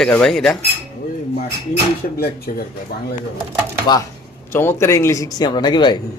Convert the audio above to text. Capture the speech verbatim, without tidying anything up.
ভাই এটা? ওই ইংলিশে ব্ল্যাক চেকার, বাংলায়। বাহ, চমৎকার ইংলিশ শিখছি আমরা নাকি ভাই?